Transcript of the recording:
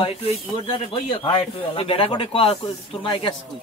একটু এই দুয়ার ধারে বইয়া। হ্যাঁ, একটু এই বেড়া কোটে তোর মাই গেছে কই?